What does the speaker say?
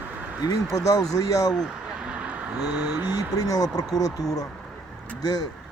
І він подав заяву, її прийняла прокуратура, де